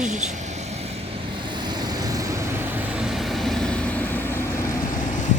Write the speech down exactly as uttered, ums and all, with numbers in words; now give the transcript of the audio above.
Widzisz.